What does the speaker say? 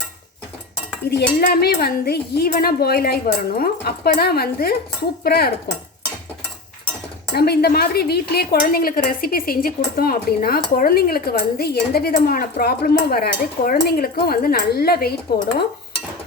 இது எல்லாமே வந்து ஈவனாக பாயில் ஆகி வரணும். அப்போ தான் வந்து சூப்பராக இருக்கும். நம்ம இந்த மாதிரி வீட்டிலேயே குழந்தைங்களுக்கு ரெசிபி செஞ்சு கொடுத்தோம் அப்படின்னா குழந்தைங்களுக்கு வந்து எந்த விதமான ப்ராப்ளமும் வராது. குழந்தைங்களுக்கும் வந்து நல்ல வெயிட் போடும்.